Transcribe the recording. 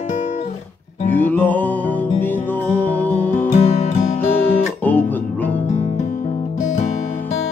You long been on the open road.